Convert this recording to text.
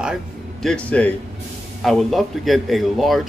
I did say I would love to get a large